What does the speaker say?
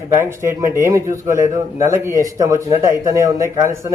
Bank statement ఏమి చూసుకోలేదు. నెలకి ఇష్టం వచ్చినట్టు అయితేనే ఉన్నాయి, కానిస్తూనే.